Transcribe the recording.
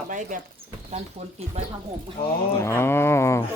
ไว้แบบกันฝนปิดไว้ผ้าห่ม อ๋อ